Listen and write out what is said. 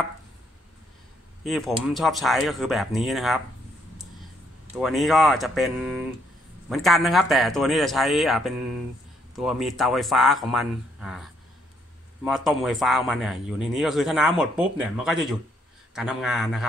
ที่ผมชอบใช้ก็คือแบบนี้นะครับ ตัวนี้ก็จะเป็น เหมือนกันนะครับ แต่ตัวนี้จะใช้เป็นตัวมีเตาไฟฟ้าของมัน หม้อต้มไฟฟ้าของมันเนี่ยอยู่ในนี้ก็คือถ้าน้ำหมดปุ๊บเนี่ยมันก็จะหยุดการทำงานนะครับ